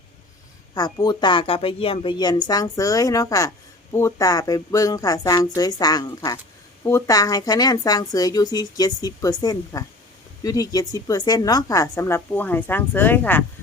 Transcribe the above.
ค่ะ ปู่ตาก็ไปเยี่ยมไปเยียนช่างเสยเนาะค่ะ ปู่ตาไปเบิ่งค่ะ ช่างเสยสร้างค่ะ ปู่ตาให้คะแนนช่างเสยอยู่ที่ 70% ค่ะ อยู่ที่ 70% เนาะค่ะ สำหรับปู่ให้ช่างเสยค่ะ